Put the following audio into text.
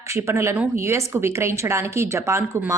క్షిపణులను యుఎస్కు విక్రయించడానికి జపాన్కు.